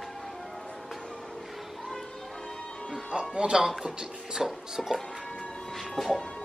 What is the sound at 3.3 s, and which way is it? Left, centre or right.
Speech, centre.